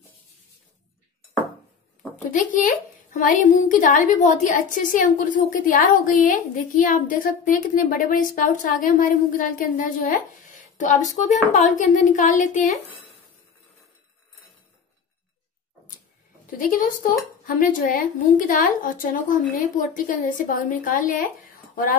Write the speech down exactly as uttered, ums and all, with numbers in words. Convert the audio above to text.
तो देखिए हमारी मूंग की दाल भी बहुत ही अच्छे से अंकुरित होकर तैयार हो गई है। देखिए आप देख सकते हैं कितने बड़े बड़े स्प्राउट्स आ गए हमारे मूंग की दाल के अंदर जो है। तो अब इसको भी हम बाउल के अंदर निकाल लेते हैं। तो देखिए दोस्तों, हमने जो है मूंग की दाल और चनों को हमने पोटली के अंदर से बाउल में निकाल लिया है। और आप।